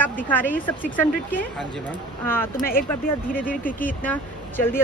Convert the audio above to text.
आप दिखा रहे हैं ये सब 600 के हैं? हाँ जी मैम। हाँ, तो मैं एक बार भी धीरे धीरे, क्योंकि इतना जल्दी।